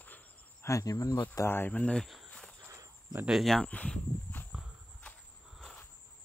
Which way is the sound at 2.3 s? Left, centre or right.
Centre.